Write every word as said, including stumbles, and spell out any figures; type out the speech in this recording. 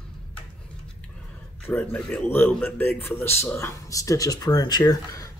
Thread may be a little bit big for this uh, stitches per inch here.